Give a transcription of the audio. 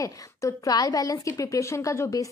तो trial balance की preparation का जो बेसिक